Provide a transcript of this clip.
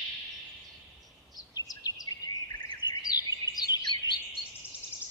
(no speech)